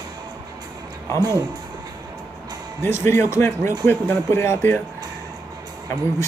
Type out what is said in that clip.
I'm on. This video clip, real quick, we're going to put it out there. And we